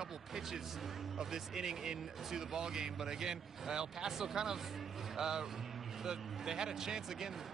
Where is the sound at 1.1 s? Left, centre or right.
Centre.